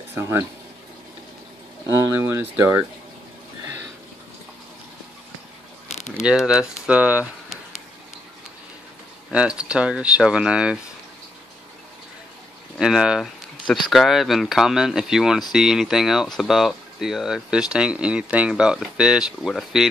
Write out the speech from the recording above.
On. Only when it's dark. Yeah, that's the tiger shovelnose. And subscribe and comment if you want to see anything else about the fish tank, anything about the fish, what I feed.